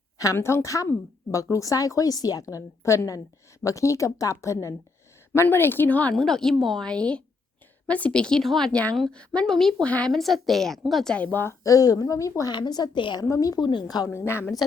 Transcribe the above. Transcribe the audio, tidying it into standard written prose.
หำทองคำบักลูกชายค่อยเสียกนั่นเพิ่นนั่นบักฮีกับกับเพิ่นนั่น มันบ่ได้คิดฮอดมึงดอกอีหมอย มันสิไปคิดฮอดหยัง มันบ่มีผู้หายมันสะแตกมึงเข้าใจบ่เออมันบ่มีผู้หายมันสะแตกมันบ่มีผู้หนึ่งข้าวหนึ่งน้ำมันสะ